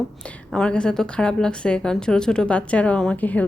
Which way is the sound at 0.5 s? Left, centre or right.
Centre.